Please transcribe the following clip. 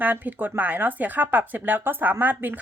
านผิดกฎหมายเนาะเสียค่าปรับเสร็จแล้วก็สามารถบิน